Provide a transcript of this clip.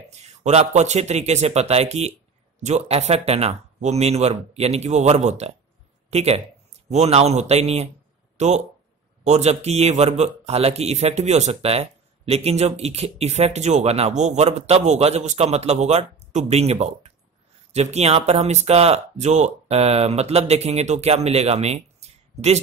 और आपको अच्छे तरीके से पता है कि जो इफेक्ट है ना वो मेन वर्ब यानी कि वो वर्ब होता है, ठीक है, वो नाउन होता ही नहीं है। तो और जबकि ये वर्ब हालांकि इफेक्ट भी हो सकता है, लेकिन जब इफेक्ट जो होगा ना वो वर्ब तब होगा जब उसका मतलब होगा to bring about. जबकि यहां पर हम इसका जो मतलब देखेंगे तो क्या मिलेगा हमें, दिस।